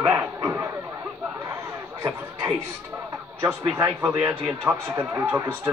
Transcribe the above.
Bad. Except for the taste. Just be thankful the anti-intoxicant we took is still.